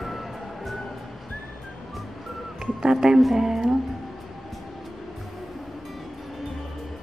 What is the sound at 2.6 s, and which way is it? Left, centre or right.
Speech, centre.